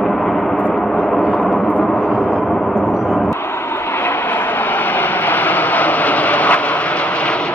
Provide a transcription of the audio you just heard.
(no speech)